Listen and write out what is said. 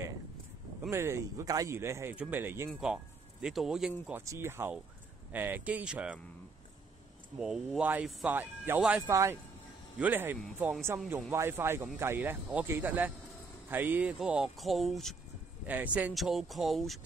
咁你哋如果假如你係準備嚟英國，你到咗英國之後，機場冇 WiFi，有 WiFi。如果你係唔放心用 WiFi 咁計咧，我記得咧喺嗰個 Coach Central Coach。